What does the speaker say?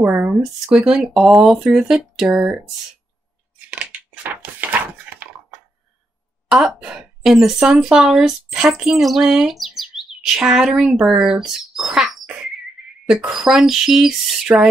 Worms squiggling all through the dirt. Up in the sunflowers, pecking away, chattering birds crack the crunchy